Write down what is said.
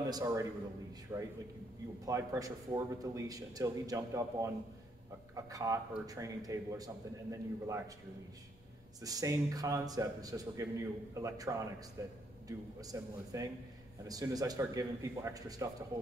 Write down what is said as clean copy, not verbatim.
This already with a leash, right? Like you applied pressure forward with the leash until he jumped up on a cot or a training table or something, and then you relaxed your leash. It's the same concept, it's just we're giving you electronics that do a similar thing. And as soon as I start giving people extra stuff to hold